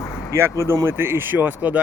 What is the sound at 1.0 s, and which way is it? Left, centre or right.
Speech, right.